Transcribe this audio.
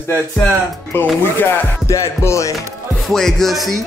It's that time. Boom, we got that boy, Fuegusi.